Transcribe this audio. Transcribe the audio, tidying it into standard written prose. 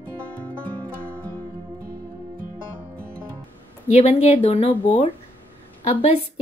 ये बन गए दोनों बोर्ड। अब बस।